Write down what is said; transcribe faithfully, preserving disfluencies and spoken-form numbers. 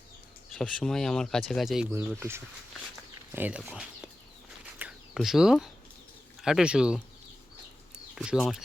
সবসময় আমার কাছে কাছেই ঘুরবে টুসু। এই দেখো টুসু, হ্যাঁ টুসু, টুসু আমার।